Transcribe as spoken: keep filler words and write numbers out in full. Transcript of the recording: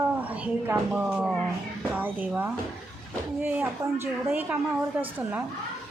हे कामं काय देवा, म्हणजे आपण जेवढंही कामं आवरत असतो ना.